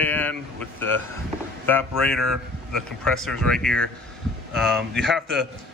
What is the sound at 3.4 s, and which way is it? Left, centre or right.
A man's voice, centre.